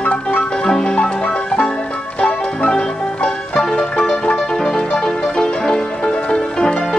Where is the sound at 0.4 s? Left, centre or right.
Centre.